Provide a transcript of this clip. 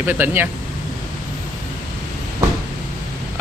Máy tính nha.